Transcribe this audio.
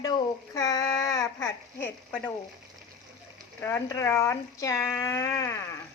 ดุกค่ะ ผัดเผ็ดปลาดุก ร้อนๆจ้า